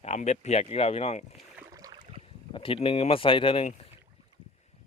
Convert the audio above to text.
อามเบ็ดเพียกอีกแล้วพี่น้อง อาทิตย์หนึ่งมาใส่เท่านึง